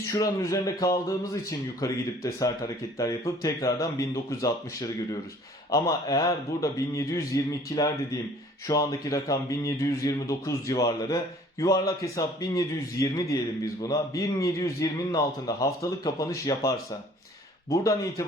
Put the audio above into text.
Şuranın üzerinde kaldığımız için yukarı gidip de sert hareketler yapıp tekrardan 1960'ları görüyoruz. Ama eğer burada 1722'ler dediğim şu andaki rakam 1729 civarları, yuvarlak hesap 1720 diyelim biz buna. 1720'nin altında haftalık kapanış yaparsa buradan itibaren